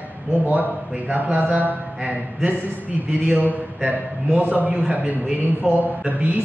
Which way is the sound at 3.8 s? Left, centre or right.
Right.